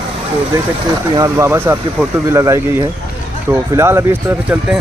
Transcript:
तो देख सकते हैं दोस्तों यहाँ पे बाबा साहब की फ़ोटो भी लगाई गई है। तो फिलहाल अभी इस तरह से चलते हैं।